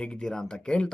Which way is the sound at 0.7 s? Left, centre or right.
Left.